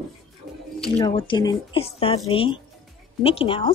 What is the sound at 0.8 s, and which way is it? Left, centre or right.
Speech, centre.